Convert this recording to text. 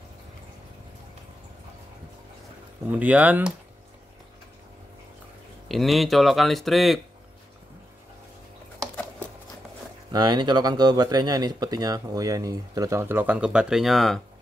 Kemudian ini colokan listrik. Nah, ini colokan ke baterainya ini sepertinya. Oh ya, ini colokan ke baterainya.